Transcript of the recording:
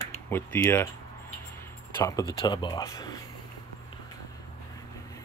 With the top of the tub off.